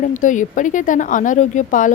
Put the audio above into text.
ఇప్పటికే తన అనారోగ్య పాలు.